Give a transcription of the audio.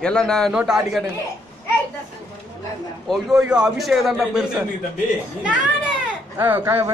எல்லாம் நான் நோட்டை ஆடி காட்டு. ஐயோ ஐயோ, அபிஷேக் தான்டா பெருசா. தம்பி.